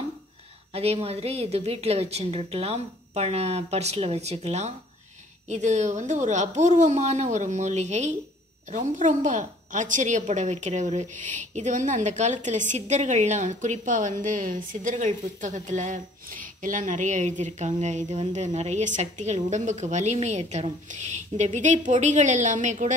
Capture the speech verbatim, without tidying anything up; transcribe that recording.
அதே மாதிரி இது வீட்டில் வச்சுட்டுருக்கலாம், பண பர்ஸில் வச்சுக்கலாம். இது வந்து ஒரு அபூர்வமான ஒரு மூலிகை, ரொம்ப ரொம்ப ஆச்சரியப்பட வைக்கிற ஒரு இது. வந்து அந்த காலத்தில் சித்தர்கள்லாம், குறிப்பாக வந்து சித்தர்கள் புத்தகத்தில் எல்லாம் நிறைய எழுதியிருக்காங்க. இது வந்து நிறைய சக்திகள், உடம்புக்கு வலிமையை தரும். இந்த விதை பொடிகள் எல்லாமே கூட.